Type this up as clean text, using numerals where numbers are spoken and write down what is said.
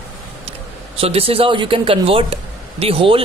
So this is how you can convert the whole